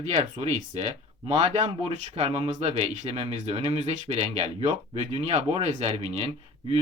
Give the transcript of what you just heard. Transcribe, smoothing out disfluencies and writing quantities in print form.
Diğer soru ise maden boru çıkarmamızda ve işlememizde önümüzde hiçbir engel yok ve dünya bor rezervinin